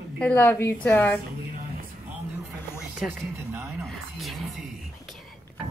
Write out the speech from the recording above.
I love you, Tuck. Tuck. I get it.